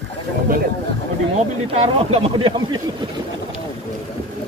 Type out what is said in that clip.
Di mobil ditaruh, nggak mau diambil.